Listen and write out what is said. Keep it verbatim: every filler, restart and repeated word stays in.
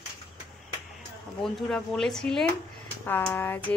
বন্ধুরা বলেছিলেন যে।